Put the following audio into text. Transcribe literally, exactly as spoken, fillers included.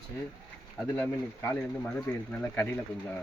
அது இல்லாமல் இன்றைக்கி காலையிலேருந்து மழை பெய்யறதுனால கடையில் கொஞ்சம்.